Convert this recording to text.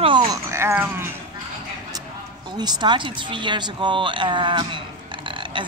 We started 3 years ago as